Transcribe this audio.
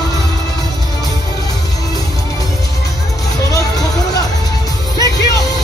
その心が奇跡を。